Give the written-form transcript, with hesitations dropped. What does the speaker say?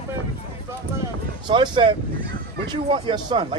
So I said, would you want your son, like